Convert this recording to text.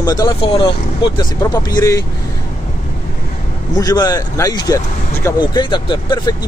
Telefon, pojďte si pro papíry, můžeme najíždět. Říkám, OK, tak to je perfektní.